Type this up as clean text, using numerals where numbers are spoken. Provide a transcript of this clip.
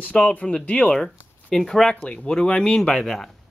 Installed from the dealer incorrectly. What do I mean by that?